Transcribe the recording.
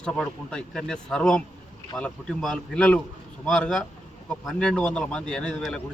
కష్టపడుకుంటా ఇక్కడనే సర్వం వాళ్ళ కుటుంబాలు, పిల్లలు సుమారుగా ఒక 1200 మంది 8,000 గుడి.